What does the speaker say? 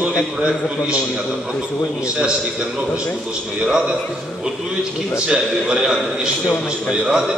Проекту рішення та протоколу сесії Тернопільської обласної ради готують кінцевий варіант рішення обласної ради.